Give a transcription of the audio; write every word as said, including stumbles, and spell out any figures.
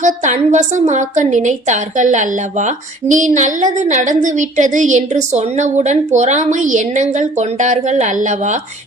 தன்வசமாக்க நினைத்தார்கள் அல்லவா? நீ நல்லது நடந்துவிட்டது என்று சொன்னவுடன் பொறாமை எண்ணங்கள் கொண்டார்கள் அல்லவா?